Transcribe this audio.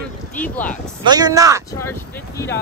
D blocks. No, you're not. Charge $50.